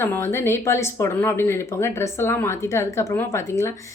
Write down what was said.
நம்ம வந்து நெய் பாலிஷ் போடணும் அப்படின்னு நினைப்போங்க. ட்ரெஸ் எல்லாம் மாற்றிட்டு அதுக்கப்புறமா பார்த்தீங்கன்னா.